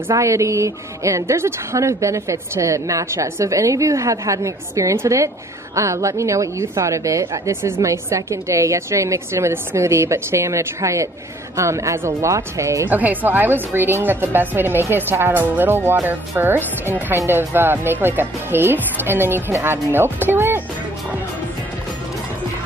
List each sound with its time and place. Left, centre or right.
0.2 s a woman's voice: right
12.8 s a woman's voice: right